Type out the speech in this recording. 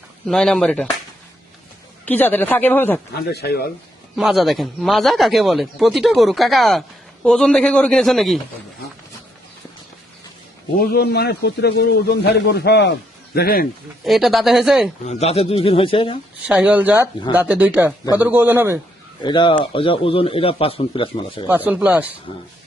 9 number এটা কি জাত? এটা থাকে এভাবে থাক। 100 সাইওয়াল। মাজা দেখেন, মাজা কাকে বলে, প্রতিটা গরু। কাকা ওজন দেখে গরু কিনেছেন নাকি? ওজন মানে প্রতিটা গরু ওজন ধারে গরু সব দেখেন। এটা দাঁতে হয়েছে? হ্যাঁ, দাঁতে দুই কিন হয়েছে না। শাহিওয়াল জাত, দাঁতে দুইটা। কতটুকু ওজন হবে? এটা ওজন এটা 5 মণ প্লাস মাল আছে। 5 মণ প্লাস। হ্যাঁ।